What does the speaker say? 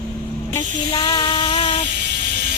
Na sila.